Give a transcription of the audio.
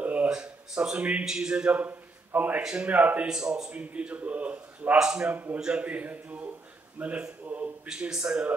सबसे मेन चीज़ है, जब हम एक्शन में आते हैं इस ऑफ स्पिन के, जब लास्ट में हम पहुंच जाते हैं, जो मैंने पिछले।